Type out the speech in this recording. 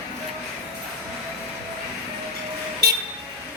(no speech)